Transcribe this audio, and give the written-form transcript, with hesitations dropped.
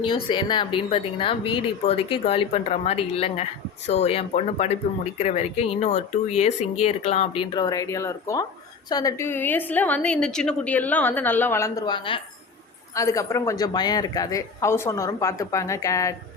News என்ன அப்படின்னு பார்த்தீங்கன்னா, வீடு இப்போதைக்கு காலி பண்ணுற மாதிரி இல்லைங்க. ஸோ என் பொண்ணு படிப்பு முடிக்கிற வரைக்கும் இன்னும் ஒரு 2 இயர்ஸ் இங்கேயே இருக்கலாம் அப்படின்ற ஒரு ஐடியாவில் இருக்கும். ஸோ அந்த 2 இயர்ஸில் வந்து இந்த சின்ன குட்டியெல்லாம் வந்து நல்லா வளர்ந்துருவாங்க. அதுக்கப்புறம் கொஞ்சம் பயம் இருக்காது. ஹவுஸ் ஓனரும் பார்த்துப்பாங்க.